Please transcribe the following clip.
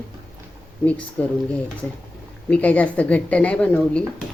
Mix करून घ्यायचं. मी काही जास्त घट्ट नाही बनवली.